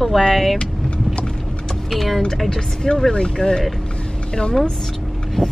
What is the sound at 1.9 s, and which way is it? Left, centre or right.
Speech, centre.